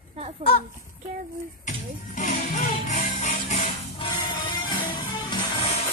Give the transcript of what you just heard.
That for.